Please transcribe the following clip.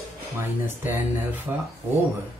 minus tan alpha over.